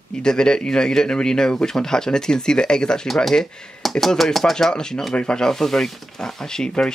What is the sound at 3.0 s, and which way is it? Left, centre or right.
Speech, centre.